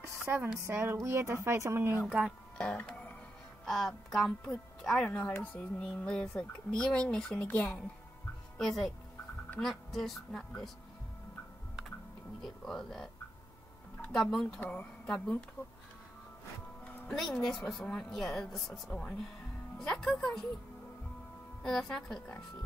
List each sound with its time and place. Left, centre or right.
0.2 s speech: right
2.5 s music: centre
3.6 s a woman's voice: centre
5.1 s speech: left
7.4 s speech: left
8.5 s a woman's voice: centre
12.4 s speech: centre
14.1 s speech: centre
14.6 s speech: left
15.0 s speech: centre
17.1 s a woman's voice: centre
18.9 s speech: centre
19.8 s music: centre
21.6 s speech: centre